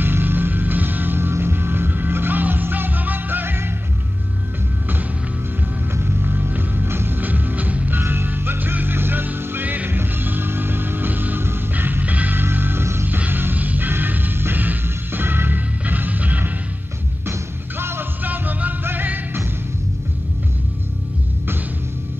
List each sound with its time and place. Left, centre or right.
0.0 s music: right
5.9 s music: right
8.0 s music: right
17.3 s music: right